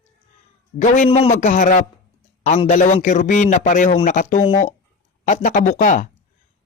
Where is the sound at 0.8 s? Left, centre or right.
Left.